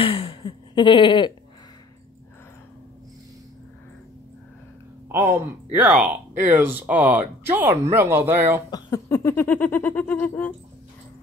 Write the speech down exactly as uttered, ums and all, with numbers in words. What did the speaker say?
Um, yeah, is, uh, John Miller there?